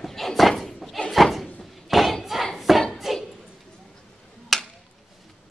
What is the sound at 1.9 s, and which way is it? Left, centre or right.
Thump, centre.